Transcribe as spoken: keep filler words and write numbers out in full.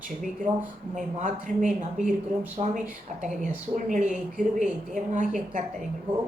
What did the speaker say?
ஜெபிக்கிறோம். உம்மை மாத்திரமே நம்பி இருக்கிறோம் சுவாமி. அத்தகைய சூழ்நிலையை, கிருபையை தேவனாகிய கர்த்தர் எங்கள்.